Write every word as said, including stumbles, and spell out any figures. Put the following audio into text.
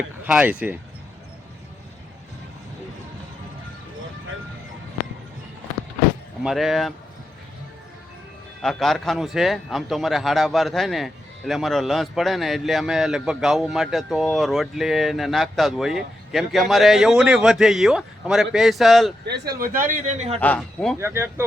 ખાય છે. અમારે આ કારખાનું છે. આમ તો અમારે સાડા બાર થાય ને એટલે અમારો લંચ પડે ને, એટલે અમે લગભગ ગાવું માટે તો રોટલી ને નાખતા જ હોઈએ, કેમ કે અમારે એવું નહીં વધે ઈ હો, અમારે સ્પેશિયલ સ્પેશિયલ વધારી તેની હાટુ. હા, હું? એક એક તો.